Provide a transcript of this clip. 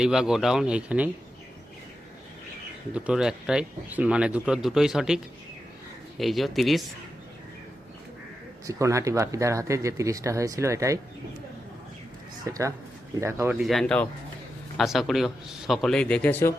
বা গোডাউন এইখানেই, দুটোর একটাই, মানে দুটোই সঠিক। এই যে 30, চিকনহাটি বাপিদার হাতে যে 30টা হয়েছিল এটাই, সেটা দেখাবো। ডিজাইনটাও আশা করি সকলেই দেখেছো।